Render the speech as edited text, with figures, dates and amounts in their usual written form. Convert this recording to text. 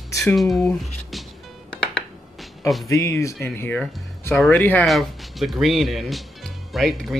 Two of these in here. So I already have the green in, right? The green.